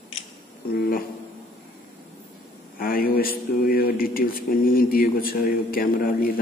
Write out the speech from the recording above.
ल आयो यस्तो, यो डिटेल्स पनि दिएको छ। यो क्यामेरा अलि।